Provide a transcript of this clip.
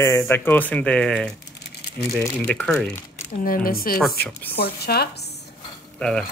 That goes in the curry. And then this is pork chops. Pork chops. That are